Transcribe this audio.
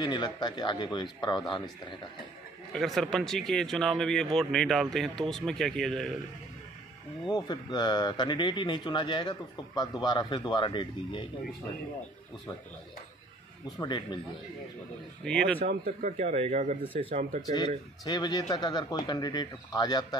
नहीं लगता कि आगे कोई प्रावधान इस तरह का है। अगर सरपंची के चुनाव में भी ये वोट नहीं डालते हैं तो उसमें क्या किया जाएगा? वो फिर कैंडिडेट ही नहीं चुना जाएगा, तो उसको बाद दोबारा डेट दी जाएगी, उसमें चुना जाएगा, उसमें डेट मिल जाएगी। ये तो शाम तक का क्या रहेगा? अगर जैसे शाम तक 6 बजे तक अगर कोई कैंडिडेट आ जाता।